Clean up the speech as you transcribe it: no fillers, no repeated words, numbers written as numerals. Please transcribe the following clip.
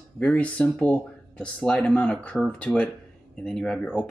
Very simple, the slight amount of curve to it, and then you have your open.